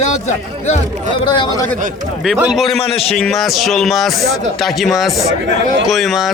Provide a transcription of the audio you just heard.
বিপুল পরিমাণে শিং মাছ, শোল মাছ, টাকি মাছ, কই মাছ।